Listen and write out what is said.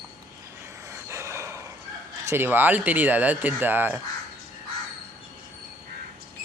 சரி, வால் தெரியுதா? அதாவது தெரியுதா?